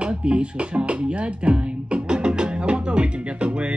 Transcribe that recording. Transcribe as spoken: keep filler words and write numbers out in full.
Beach, with shawty a dime. I want that we can get away.